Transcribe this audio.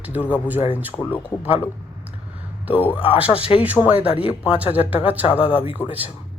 Durga Puja arrange করলো, খুব ভালো। তো আসা সেই সময় দাঁড়িয়ে 5,000 টাকা চাঁদা দাবি করেছে।